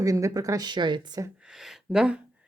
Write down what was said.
Він не прекращається. Да?